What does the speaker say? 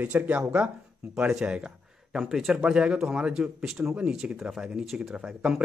क्या होगा, बढ़ जाएगा। टेम्परेचर बढ़ जाएगा तो हमारा जो पिस्टन होगा नीचे की तरफ आएगा, नीचे की तरफ आएगा।